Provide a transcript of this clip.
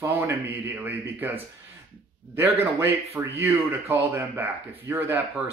Phone immediately, because they're going to wait for you to call them back. If you're that person.